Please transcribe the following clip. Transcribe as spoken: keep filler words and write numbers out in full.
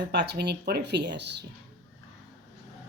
পাঁচ মিনিট পরে ফিরে আসছি।